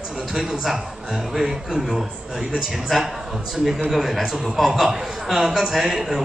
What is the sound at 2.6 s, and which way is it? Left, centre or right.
A man's voice, centre.